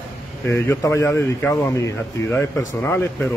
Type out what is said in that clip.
Yo estaba ya dedicado a mis actividades personales, pero